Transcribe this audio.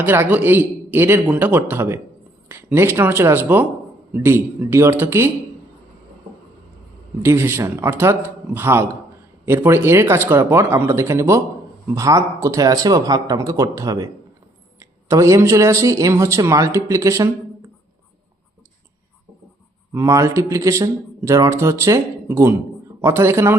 আগেও এই এর গুণটা করতে হবে। নেক্সট আমরা চলে আসবো ডি। ডি অর্থ কি? ডিভিশন, অর্থাৎ ভাগ। এরপরে এর কাজ করার পর আমরা দেখে নেব ভাগ কোথায় আছে বা ভাগটা আমাকে করতে হবে। তবে এম চলে আসি। এম হচ্ছে মাল্টিপ্লিকেশন, মাল্টিপ্লিকেশন যার অর্থ হচ্ছে গুণ। অর্থাৎ এখানে আমরা